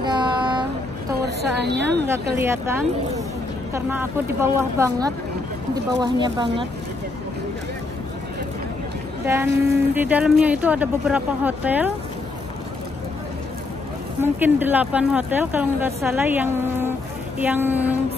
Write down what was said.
Ada tower saanya nggak kelihatan karena aku di bawah banget, di bawahnya banget. Dan di dalamnya itu ada beberapa hotel, mungkin 8 hotel kalau nggak salah yang.